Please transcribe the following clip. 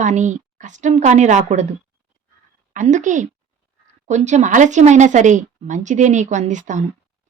కానీ కష్టం కానీ రాకూడదు. అందుకే కొంచెం ఆలస్యమైనా సరే మంచిదే నీకు అందిస్తాను.